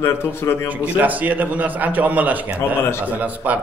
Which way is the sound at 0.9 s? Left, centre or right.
Right.